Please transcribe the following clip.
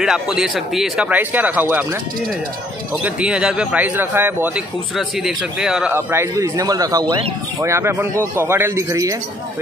आपको दे सकती है। इसका प्राइस क्या रखा हुआ है आपने? 3000। ओके, 3000 रुपये प्राइस रखा है। बहुत ही खूबसूरत सी देख सकते हैं और प्राइस भी रिजनेबल रखा हुआ है। और यहाँ पे अपन को कॉकाटेल दिख रही है, तो।